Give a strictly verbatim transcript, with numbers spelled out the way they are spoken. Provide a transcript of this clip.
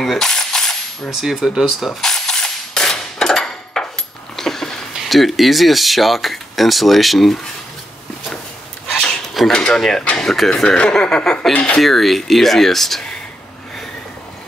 That we're gonna see if that does stuff. Dude, easiest shock installation. We're not done yet. Okay, fair. In theory, easiest. Yeah.